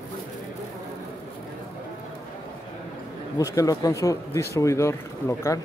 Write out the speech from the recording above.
Búsquenlo con su distribuidor local.